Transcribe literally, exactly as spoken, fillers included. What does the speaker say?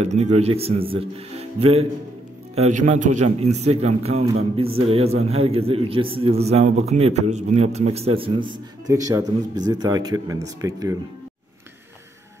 Göreceksinizdir. Ve Ercüment Hocam Instagram kanalından bizlere yazan herkese ücretsiz yıldızname bakımı yapıyoruz. Bunu yaptırmak isterseniz tek şartımız bizi takip etmeniz. Bekliyorum.